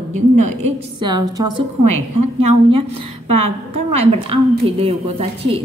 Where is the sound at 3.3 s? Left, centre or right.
Right.